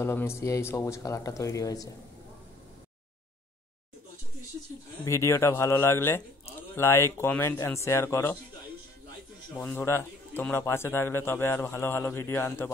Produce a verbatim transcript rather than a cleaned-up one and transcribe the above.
মিশিয়ে এই সবুজ কালারটা তৈরি হয়েছে। ভিডিওটা ভালো লাগলে like, comment and share করো। বন্ধুরা, তোমরা পাশে থাকলে তবে আর ভালো ভালো ভিডিও আনতে।